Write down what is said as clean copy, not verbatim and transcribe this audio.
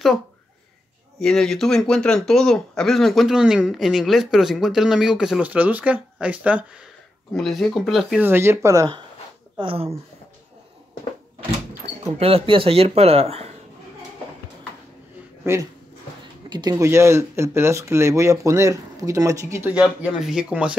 Y en el YouTube encuentran todo. A veces lo encuentran en inglés, pero si encuentran un amigo que se los traduzca, ahí está. Como les decía, compré las piezas ayer para... miren, aquí tengo ya el pedazo que le voy a poner, un poquito más chiquito. Ya me fijé cómo hacer.